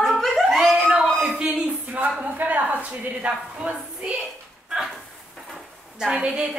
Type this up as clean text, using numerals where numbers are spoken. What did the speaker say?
No, è pienissima, comunque ve la faccio vedere da così. Cioè, vedete?